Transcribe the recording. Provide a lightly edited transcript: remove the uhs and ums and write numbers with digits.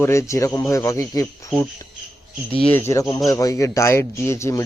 করে যেরকমভাবে পাখিকে ফুড দিয়ে, যেরকমভাবে পাখিকে ডায়েট দিয়ে যে।